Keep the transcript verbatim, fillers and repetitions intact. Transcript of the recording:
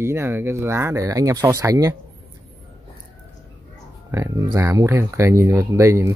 Ý là cái giá để anh em so sánh nhé. Đấy, giá mút hết, nhìn vào đây nhìn.